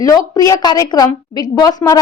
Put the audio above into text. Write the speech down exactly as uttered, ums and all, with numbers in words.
लोकप्रिय कार्यक्रम big boss.